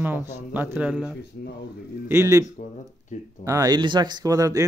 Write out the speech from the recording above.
Materiallar. 55 ming so'mdan urdik. 58 kvadrat ketdi. Ha, 58 kvadrat.